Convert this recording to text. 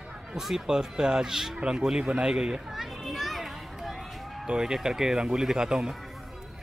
उसी पर्व पे आज रंगोली बनाई गई है। तो एक एक करके रंगोली दिखाता हूँ मैं।